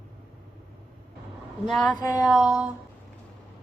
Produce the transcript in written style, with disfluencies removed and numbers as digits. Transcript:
안녕하세요.